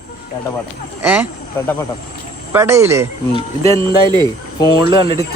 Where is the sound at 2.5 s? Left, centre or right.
Centre.